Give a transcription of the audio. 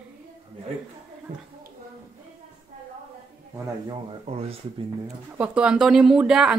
When I young, I always sleep in there. Waktu Anthony muda,